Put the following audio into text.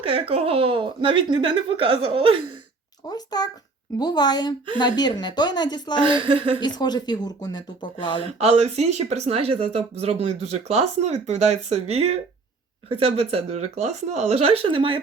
Якого навіть ніде не показували. Ось так. Буває. Набір не той надіслали і, схоже, фігурку не ту поклали. Але всі інші персонажі зато зроблені дуже класно, відповідають собі. Хоча б це дуже класно, але жаль, що немає.